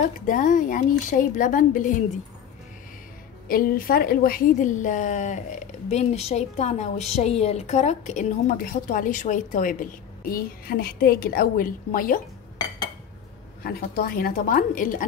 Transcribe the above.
ده يعني شاي بلبن بالهندي. الفرق الوحيد بين الشاي بتاعنا والشاي الكرك ان هما بيحطوا عليه شوية توابل. إيه هنحتاج الأول مية، هنحطها هنا طبعا.